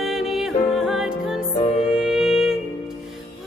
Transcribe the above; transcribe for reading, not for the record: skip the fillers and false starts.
Many had conceived.